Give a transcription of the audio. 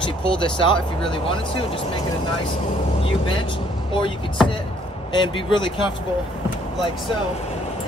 Actually pull this out if you really wanted to and just make it a nice U bench, or you could sit and be really comfortable like so.